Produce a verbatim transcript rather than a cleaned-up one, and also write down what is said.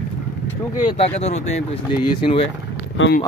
क्योंकि ये ताकतवर होते हैं तो इसलिए ये सीन हुआ है। हम।